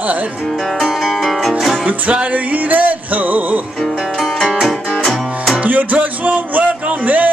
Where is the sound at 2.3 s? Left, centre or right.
Right.